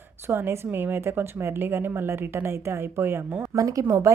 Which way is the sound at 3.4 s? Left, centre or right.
Right.